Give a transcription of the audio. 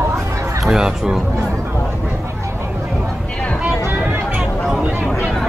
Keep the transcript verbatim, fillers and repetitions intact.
Oh yeah, true.